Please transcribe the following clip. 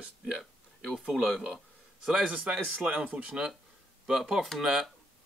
Yeah, it will fall over. So that is slightly unfortunate, but apart from that,